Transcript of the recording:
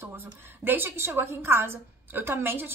Desde que chegou aqui em casa, eu também já